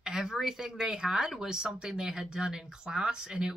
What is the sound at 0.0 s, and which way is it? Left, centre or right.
Speech, centre.